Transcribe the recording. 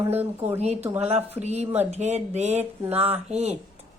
म्हणून कोणी तुम्हाला फ्रीमध्ये देत नाहीत.